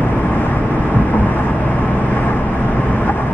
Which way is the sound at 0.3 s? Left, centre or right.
Left.